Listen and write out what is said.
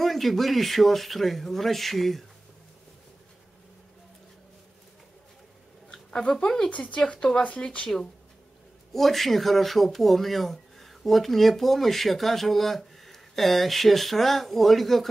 Фронте были сестры, врачи. А вы помните тех, кто вас лечил? Очень хорошо помню. Вот мне помощь оказывала сестра Ольга.